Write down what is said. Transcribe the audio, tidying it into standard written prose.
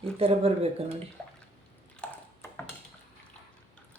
ಈ ಥರ ಬರಬೇಕು ನೋಡಿ.